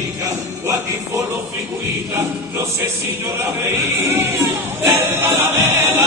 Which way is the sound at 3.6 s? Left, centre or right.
Right.